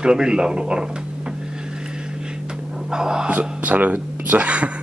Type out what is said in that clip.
Kyllä millään voinut arvata. Sä löysit.